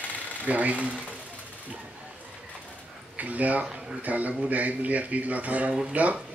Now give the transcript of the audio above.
بعين. كلا لو تعلمون علم اليقين لترون.